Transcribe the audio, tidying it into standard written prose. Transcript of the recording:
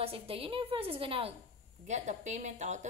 If the universe is gonna get the payment out of